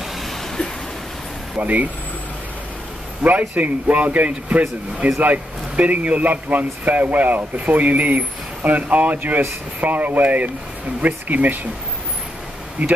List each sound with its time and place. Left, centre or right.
1.6 s a man's voice: right
3.2 s a man's voice: right
12.8 s a man's voice: right